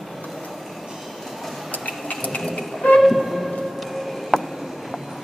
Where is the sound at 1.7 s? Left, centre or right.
Left.